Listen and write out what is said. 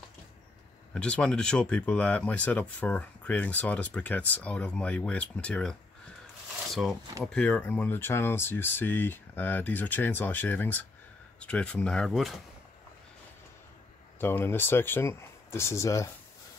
I just wanted to show people my setup for creating sawdust briquettes out of my waste material. So up here in one of the channels you see these are chainsaw shavings straight from the hardwood. Down in this section, this is a